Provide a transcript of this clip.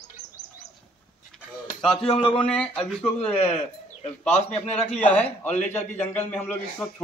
साथियों, हम लोगों ने अब इसको पास में अपने रख लिया है और ले चल के जंगल में हम लोग इसको।